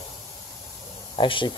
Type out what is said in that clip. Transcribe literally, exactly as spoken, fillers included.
I actually